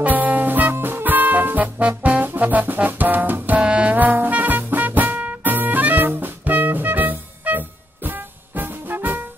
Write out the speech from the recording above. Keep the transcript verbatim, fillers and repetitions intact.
(no speech)